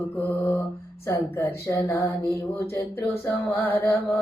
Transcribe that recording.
సంకర్షణ నీవు శత్రు సంహారము.